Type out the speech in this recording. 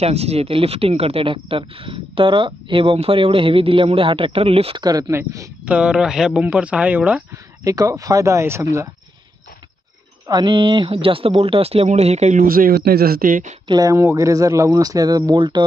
Chances येते, lifting करते tractor. तर हे बंफर एवढे हेवी दिल्यामुळे हा ट्रॅक्टर लिफ्ट करत नाही. तर ह्या बंपरचा हा एवढा एक फायदा आहे समजा. आणि जास्त बोल्ट असल्यामुळे हे काही लूजही होत नाही. जसं ते क्लॅम वगैरे जर लावून असल्या तर बोल्ट.